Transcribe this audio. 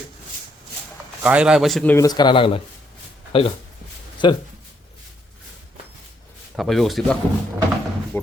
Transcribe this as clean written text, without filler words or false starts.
काय रायबा शेट नवीनच करायला लागलाय आहे का सर? थांबा, व्यवस्थित दाखवतो.